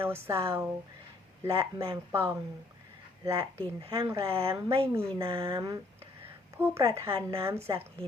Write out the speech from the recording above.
วเซา และแมงป่อง และดินแห้งแล้งไม่มีน้ำ ผู้ประทานน้ำจากหิน